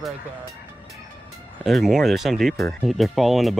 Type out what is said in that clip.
Right there. There's more. There's some deeper. They're following the